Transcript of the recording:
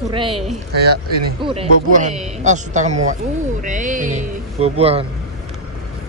Pure. Kayak ini, buah-buahan. Ah, tangan muat. Pure. Ini buah-buahan.